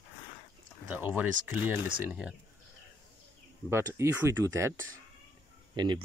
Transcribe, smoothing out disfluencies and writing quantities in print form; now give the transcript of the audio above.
The ovary is clearly seen here. But if we do that, any